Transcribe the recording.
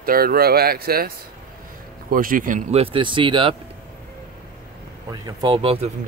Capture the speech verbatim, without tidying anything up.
Third row access. Of course, you can lift this seat up, or you can fold both of them.